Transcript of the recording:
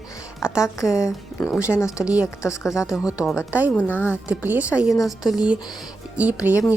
А так вже на столі, як то сказати, готове. Та й вона тепліша є на столі і приємніша.